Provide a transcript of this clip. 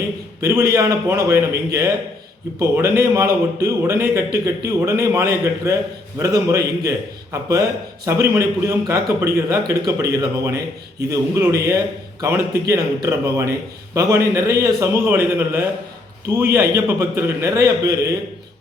பெருவழியான போன பயணம் எங்கே? இப்போ உடனே மாலை ஒட்டு, உடனே கட்டு கட்டி, உடனே மாலையை கட்டுற விரத முறை எங்கே? அப்போ சபரிமலை புனிதம் காக்கப்படுகிறதா கெடுக்கப்படுகிறதா பகவானே? இது உங்களுடைய கவனத்துக்கே நாங்கள் விட்டுறோம் பகவானே. பகவானே, நிறைய சமூக வலைதளங்களில் தூய ஐயப்ப பக்தர்கள் நிறைய பேர்.